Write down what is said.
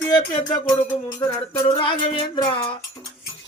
పెద్ద కొడుకు ముందు నడతాడు రాఘవేంద్ర.